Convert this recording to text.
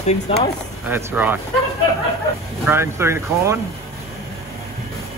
Seems nice. That's right. Grain through the corn.